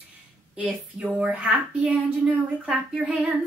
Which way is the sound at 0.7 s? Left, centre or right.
Right.